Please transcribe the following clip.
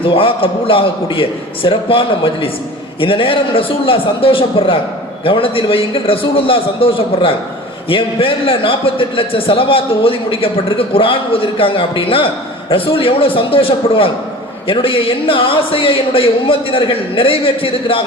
துஆ கபூலாகக்கூடிய சிறப்பான மஜ்லிஸ். இந்த நேரம் ரசூலுல்லாஹ் சந்தோஷப்படுறாங்க. கவனத்தில் வையுங்கள், ரசூலுல்லாஹ் சந்தோஷப்படுறாங்க. என் பேர்ல 48 லட்சம் ஸலவாத்து ஓதி முடிக்கப்பட்டிருக்கு, குர்ஆன் ஓதி இருக்காங்க அப்படின்னா ரசூல் எவ்வளவு சந்தோஷப்படுவாங்க. என்னுடைய என்ன ஆசையை என்னுடைய உம்மத்தினர்கள் நிறைவேற்றி இருக்கிறார்கள்.